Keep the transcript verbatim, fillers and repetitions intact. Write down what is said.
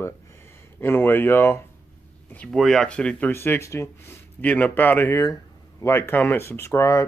But anyway, y'all, it's your boy Yock City three sixty, getting up out of here. Like, comment, subscribe.